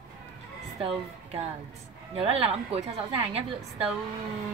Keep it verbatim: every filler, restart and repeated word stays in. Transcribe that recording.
Stove gods. Nhớ là làm âm cuối cho rõ ràng nhé. Ví dụ stove.